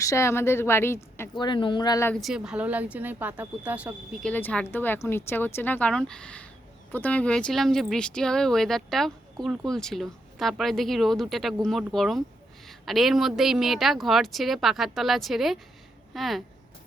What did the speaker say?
বর্ষায় আমাদের বাড়ি একেবারে নোংরা লাগছে, ভালো লাগছে না। এই পাতা পুতা সব বিকেলে ঝাড় দেবো, এখন ইচ্ছা করছে না, কারণ প্রথমে ভেবেছিলাম যে বৃষ্টি হবে, ওয়েদারটা কুলকুল ছিল, তারপরে দেখি রোদ উঠে একটা গুমোট গরম। আর এর মধ্যে এই মেয়েটা ঘর ছেড়ে পাখার তলা ছেড়ে, হ্যাঁ।